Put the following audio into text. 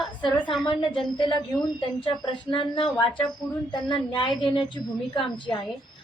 सर्वसामान्य जनतेला घेऊन त्यांच्या प्रश्नांना वाचा फोडून त्यांना न्याय देण्याची भूमिका आमची आहे.